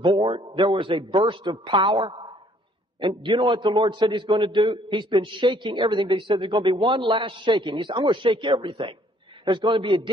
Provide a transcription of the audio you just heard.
Born, there was a burst of power. And do you know what the Lord said He's going to do? He's been shaking everything, but He said there's going to be one last shaking. He said, I'm going to shake everything. There's going to be a